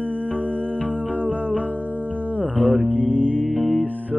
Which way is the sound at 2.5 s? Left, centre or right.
Right.